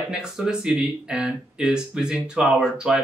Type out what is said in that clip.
Next to the city and is within 2-hour drive.